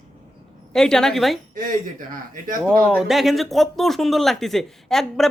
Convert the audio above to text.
এইটা নাকি ভাই? এই যেটা, হ্যাঁ, এটা। ও দেখেন যে কত সুন্দর লাগতেছে একবারে।